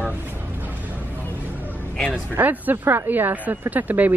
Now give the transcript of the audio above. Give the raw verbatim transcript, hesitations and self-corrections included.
And it's for It's the pro yeah, it's to protect the baby.